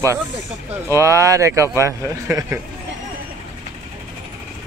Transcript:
Wah, Dekoper.